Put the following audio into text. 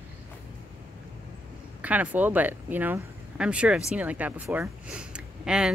Kind of full, but you know, I'm sure I've seen it like that before. And